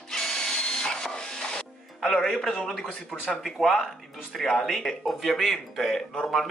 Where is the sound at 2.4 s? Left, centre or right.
Centre.